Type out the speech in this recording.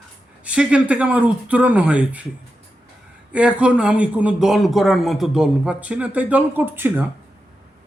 সেখান থেকে আমার উত্তরণ হয়েছে। এখন আমি কোনো দল করার মতো দল পাচ্ছি না, তাই দল করছি না।